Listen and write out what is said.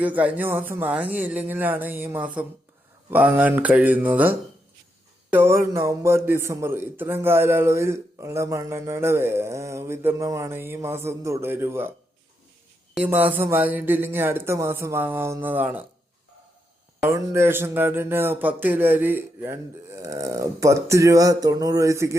കഴിഞ്ഞ മാസം വാങ്ങിയില്ലെങ്കിലാണ് ഈ മാസം വാങ്ങാൻ കഴിയുന്നത്. October, November, December ഇത്തരം കാലയളവിൽ ഉള്ള മണ്ണെണ്ണയുടെ വിതരണമാണ് ഈ മാസം തുടരുക. ഈ മാസം വാങ്ങിയിട്ടില്ലെങ്കിൽ അടുത്ത മാസം വാങ്ങാവുന്നതാണ്. ബ്രൗൺ റേഷൻ കാർഡിന് 10 കിലോ അരി 10 രൂപ 90 പൈസയ്ക്ക്.